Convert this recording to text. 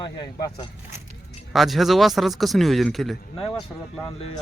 हे आहे बाचा. आज ह्याचं वासराचं कसं नियोजन केलंय? नाही, वासर आपलं आणलंय.